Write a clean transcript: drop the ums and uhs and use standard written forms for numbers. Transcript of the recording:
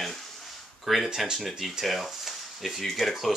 Great attention to detail. If you get a close